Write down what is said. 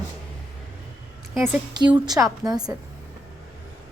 हे असे cute sharpeners आहेत.